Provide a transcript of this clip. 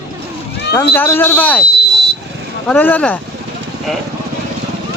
કેમ સારું સર ભાઈ? અરે સર.